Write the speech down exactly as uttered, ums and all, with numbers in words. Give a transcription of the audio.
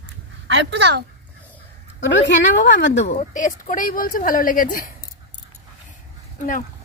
আর একটু দাও। ওটা খেয়ে নেবো, আবার দেবো। ও টেস্ট করেই বলছে ভালো লেগেছে। নাও।